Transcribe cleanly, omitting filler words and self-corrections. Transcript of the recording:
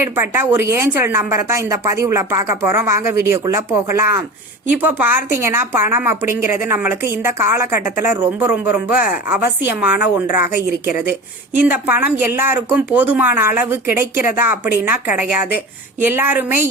ஏற்பட்ட ஒரு ஏஞ்சல் நம்பரை தான் இந்த பதிவுல பார்க்க போறோம். வாங்க வீடியோக்குள்ள போகலாம். இப்போ பார்த்தீங்கன்னா பணம் அப்படிங்கிறது நம்மளுக்கு இந்த காலகட்டத்தில் ரொம்ப ரொம்ப ரொம்ப அவசியமான ஒன்றாக இருக்கிறது. இந்த பணம் எல்லாருக்கும் போதுமான அளவு கிடைக்கிறதா அப்படின்னா கிடையாது. எல்லாருமே.